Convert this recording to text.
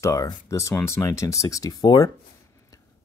Star. This one's 1964.